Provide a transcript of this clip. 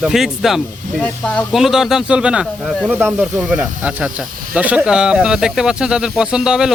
Fix দাম, কোনো দরদাম চলবে না। হ্যাঁ, কোনো দাম দর চলবে না। আচ্ছা আচ্ছা, দর্শক আপনারা দেখতে পাচ্ছেন, যাদের পছন্দ হবে।